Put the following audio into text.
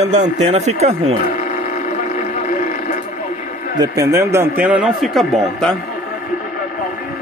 Da antena fica ruim. Dependendo da antena não fica bom, tá?